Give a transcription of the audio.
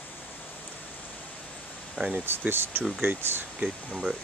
And it's these two gates, gate number